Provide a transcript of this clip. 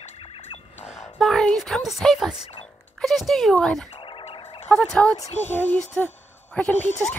Mario, you've come to save us. I just knew you would. All the toads in here used to work in Peach's